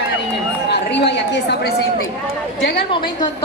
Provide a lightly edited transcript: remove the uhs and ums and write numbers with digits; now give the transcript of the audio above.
Arriba y aquí está presente. Llega el momento.